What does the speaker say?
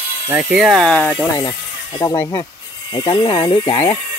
Đây phía chỗ này nè, ở trong đây ha, để tránh nước chảy á.